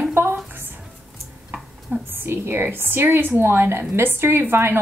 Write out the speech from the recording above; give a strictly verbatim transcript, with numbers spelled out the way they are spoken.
Box. Let's see here. Series one, Mystery Vinyl.